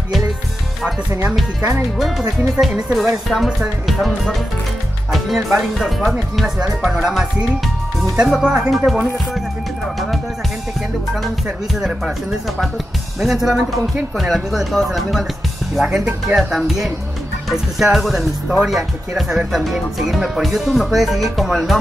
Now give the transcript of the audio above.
Pieles, artesanía mexicana. Y bueno, pues aquí en este lugar estamos nosotros, aquí en el Valley Indoor Swap, aquí en la ciudad de Panorama City, invitando a toda la gente bonita, toda esa gente trabajadora, toda esa gente que ande buscando un servicio de reparación de zapatos. Vengan solamente con quién, con el amigo de todos, el amigo Andrés. Y la gente que quiera también escuchar algo de mi historia, que quiera saber también, seguirme por YouTube, me puede seguir como el nombre.